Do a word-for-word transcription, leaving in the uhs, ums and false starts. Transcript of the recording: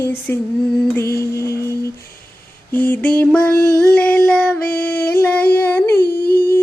చేసింది. ఇది మల్లెల వేలయని.